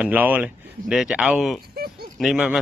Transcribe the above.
มันรอเลย เดี๋ยวจะเอานี่มา